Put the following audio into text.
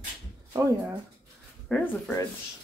Oh yeah, where is the fridge?